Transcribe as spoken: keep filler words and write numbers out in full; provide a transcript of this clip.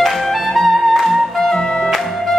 (no speech)